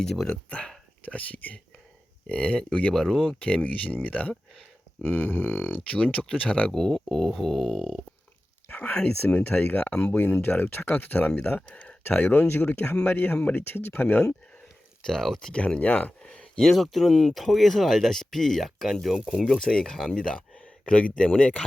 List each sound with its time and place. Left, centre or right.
0.0 s speech: centre
1.0 s speech: left
2.9 s speech: centre
3.4 s speech: left
5.0 s speech: left
6.7 s speech: centre
8.7 s a sound: left
9.2 s speech: left
11.7 s a sound: left
12.1 s speech: left
15.0 s speech: centre
15.5 s speech: left
16.6 s speech: centre; by 21.6 s left